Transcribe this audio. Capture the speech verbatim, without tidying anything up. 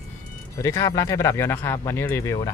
สวัสดีครับร้านเพชรประดับยนต์นะครับ วันนี้รีวิวนะ